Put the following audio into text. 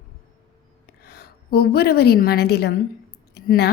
ஒவ்வொருவரின் மனதிலும்.